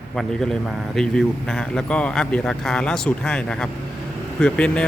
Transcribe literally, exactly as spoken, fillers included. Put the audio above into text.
วันนี้ก็เลยมารีวิวนะฮะแล้วก็อัปเดตราคาล่าสุดให้นะครับ เผื่อเป็นใน